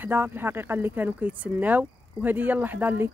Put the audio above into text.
في الحقيقة اللي كانوا كيتسناو، وهذه هي اللحظة اللي.